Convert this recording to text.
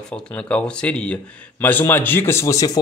Faltando a carroceria. Mas uma dica, se você for